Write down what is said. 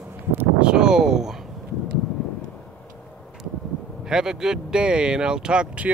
So, have a good day, and I'll talk to you